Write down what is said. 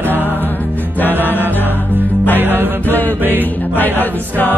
Da da da da. Beethoven Blue Beat, Beethoven Star.